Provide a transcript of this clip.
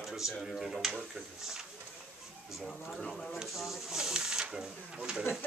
Electricity, they don't work, I guess. Is that correct? Yeah, okay.